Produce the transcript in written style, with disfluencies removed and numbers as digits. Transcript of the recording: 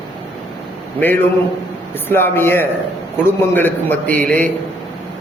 மேலும் இஸ்லாமிய குடும்பங்களுக்கு மத்தியிலே.